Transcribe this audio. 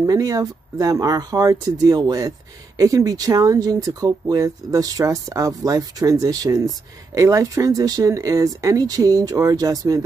Many of them are hard to deal with. It can be challenging to cope with the stress of life transitions. A life transition is any change or adjustment.